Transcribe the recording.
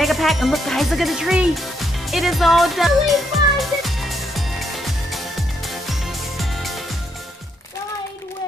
Megapack, and look guys, look at the tree. It is all done.